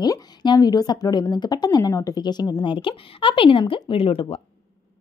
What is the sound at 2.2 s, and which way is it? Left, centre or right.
A woman's voice, left.